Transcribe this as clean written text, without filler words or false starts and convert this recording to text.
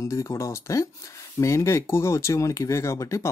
ముందువి కూడా వస్తాయి. మెయిన్గా ఎక్కువగా వచ్చేవి మనకి ఇవే కాబట్టి.